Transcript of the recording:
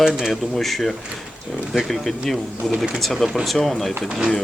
Я думаю, що декілька днів буде до кінця допрацьовано, і тоді.